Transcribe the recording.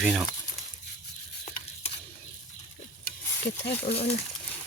พี่น้อง Kita ulo na.